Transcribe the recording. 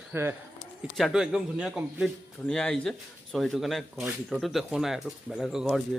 পিকচাৰটো একদম ধুনীয়া, কমপ্লিট ধুনীয়া আহিছে। চ' সেইটো কাৰণে ঘৰৰ ভিতৰতো দেখুওৱা নাই আৰু বেলেগৰ ঘৰ যিহেতু।